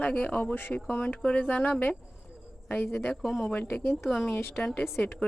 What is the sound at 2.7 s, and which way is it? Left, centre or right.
Speech, left.